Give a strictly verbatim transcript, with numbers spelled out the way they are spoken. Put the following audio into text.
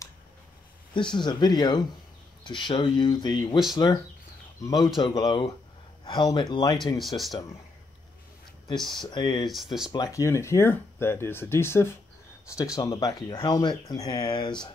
This is a video to show you the Whistler MotoGlo helmet lighting system. This is this black unit here that is adhesive, sticks on the back of your helmet and has